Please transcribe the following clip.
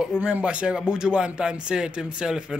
But remember seh Buju Banton seh it himself, yuh